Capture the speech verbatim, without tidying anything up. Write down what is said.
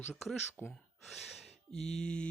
Уже кришку. І.